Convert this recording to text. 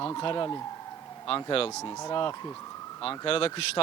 Ankaralıyım. Ankaralısınız. Kara Akyurt. Ankara'da kış.